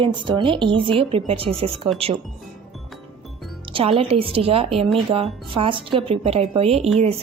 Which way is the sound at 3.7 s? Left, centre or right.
Right.